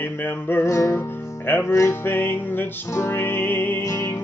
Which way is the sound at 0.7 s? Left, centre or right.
Left.